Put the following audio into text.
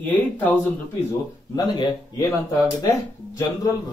8,000 rupees ನನಗೆ ಏನಂತ ಆಗಿದೆ? ಜನರಲ್.